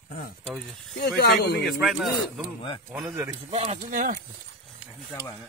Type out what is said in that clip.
ꯇꯧꯔꯤꯁꯦ꯫ ꯑꯩꯈꯣꯏ ꯆꯍꯤ ꯈꯨꯗꯤꯡꯒꯤ ꯁ꯭ꯄ꯭ꯔꯥꯏꯠꯅ ꯑꯗꯨꯝ ꯍꯣꯠꯅꯖꯔꯤ꯫